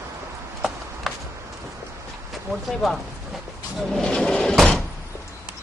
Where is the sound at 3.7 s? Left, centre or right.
Centre.